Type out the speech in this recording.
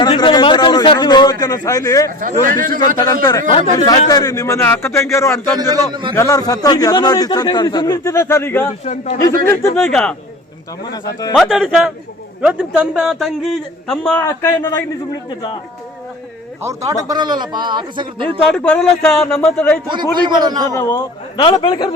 ಮಾಡ್ಕೊಳ್ಳಿ ಸರ್ ನೀವು. 50 ಜನ ಸಾಯ್ಲಿ, ಇವ್ರು ಡಿಸಿಷನ್ ತಗೊಂತಾರೆ. ನೀವು ಸಾಯ್ತಾ ಇರಿ, ನಿಮ್ಮನೆ ಅಕ್ಕ ತಂಗಿಯರು, ಅಣ್ಣ ತಮ್ಮಂದಿರು ಎಲ್ಲರೂ ಸತ್ತೋಗಿ ಅದನ್ನ ಡಿಸಿಷನ್ ತಗೊಂತಾರೆ. ಸುಮ್ಮನಿರ್ತೀರ ಸರ್ ಈಗ? ನೀವು ಸುಮ್ಮನಿರ್ತೀರ ಈಗ? ಮಾತಾಡಿ ಸರ್. ಇವತ್ತು ನಿಮ್ ತಮ್ಮ, ತಂಗಿ, ತಮ್ಮ, ಅಕ್ಕ ಏನಾರಾಗಿ ನೀವು ಸುಮ್ಮನಿರ್ತೀರ? ಅವ್ರ ತೋಟಕ್ಕೆ ಬರಲ್ಲಲ್ಲಪ್ಪ, ಆಫೀಸಾಗ. ನೀವು ತೋಟಕ್ಕೆ ಬರಲ್ಲ ಸರ್. ನಮ್ಮ ಹತ್ರ ರೈತರು ಕೂಲಿ ಬರಲ್ಲ ಸರ್. ನಾವು ನಾಳೆ ಬೆಳಗ್ಗೆ.